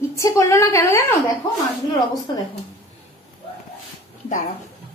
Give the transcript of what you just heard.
ইচ্ছে করলো না কেন জানো? দেখো মাছগুলোর অবস্থা দেখো, দাঁড়াও।